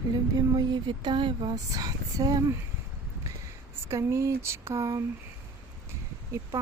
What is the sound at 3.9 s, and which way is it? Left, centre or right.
Speech, right.